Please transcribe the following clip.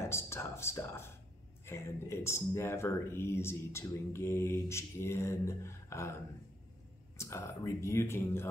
That's tough stuff. And it's never easy to engage in rebuking